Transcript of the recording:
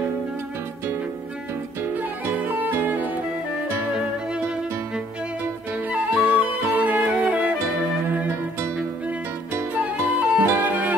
(no speech)